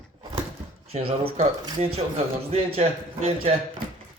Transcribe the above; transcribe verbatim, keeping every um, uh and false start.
Ciężarówka, zdjęcie od zewnątrz, zdjęcie, zdjęcie.